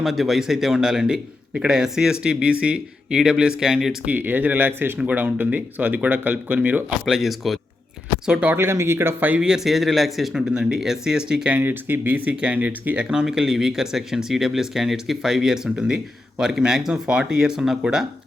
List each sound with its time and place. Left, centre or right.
0.0 s a man's voice: centre
4.0 s speech: right
7.0 s speech: centre
8.5 s speech: right
9.6 s speech: centre
10.3 s a man's voice: centre
11.5 s speech: right
12.2 s speech: right
13.1 s a man's voice: centre